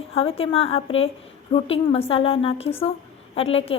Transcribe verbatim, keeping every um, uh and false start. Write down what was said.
હવે તેમાં આપણે રૂટિંગ મસાલા નાખીશું, એટલે કે.